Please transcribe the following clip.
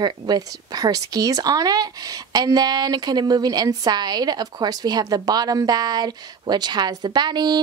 with her skis on it. And then kind of moving inside, of course, we have the bottom bed, which has the bedding.